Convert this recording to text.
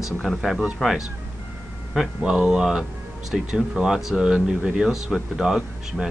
Some kind of fabulous prize. Alright, well, stay tuned for lots of new videos with the dog. She